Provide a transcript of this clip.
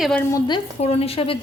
এবার মধ্যে ফোড়ন হিসাবে।